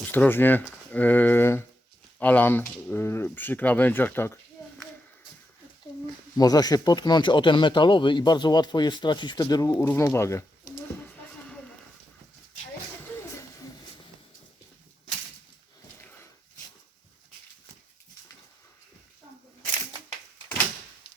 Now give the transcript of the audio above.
Ostrożnie, Alan, przy krawędziach tak. Można się potknąć o ten metalowy i bardzo łatwo jest stracić wtedy równowagę.